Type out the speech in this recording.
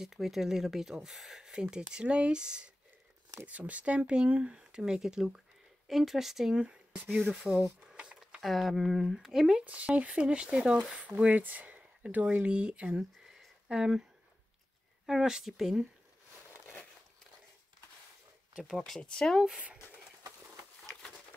With a little bit of vintage lace, did some stamping to make it look interesting. This beautiful image. I finished it off with a doily and a rusty pin. The box itself.